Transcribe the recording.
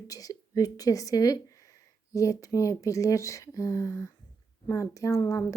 Bütçesi yetmeyebilir. Maddi anlamda.